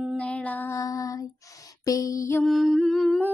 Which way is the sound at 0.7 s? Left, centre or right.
Left.